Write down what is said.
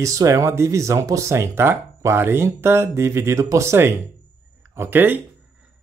Isso é uma divisão por 100, tá? 40 dividido por 100, ok?